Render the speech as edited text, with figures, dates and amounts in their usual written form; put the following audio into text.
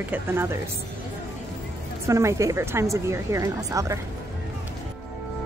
Than others. It's one of my favorite times of year here in El Salvador.